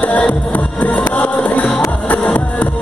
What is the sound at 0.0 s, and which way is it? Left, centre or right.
Music, left.